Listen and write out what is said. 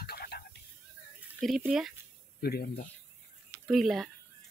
பெரிய பெரிய வீடியோ இருந்தால். புரியல.